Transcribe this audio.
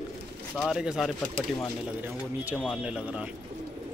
सारे के सारे पटपटी मारने लग रहे हैं, वो नीचे मारने लग रहा है।